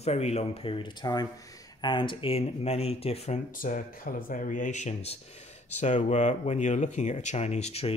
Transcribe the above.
Very long period of time and in many different colour variations. So when you're looking at a Chinese tree,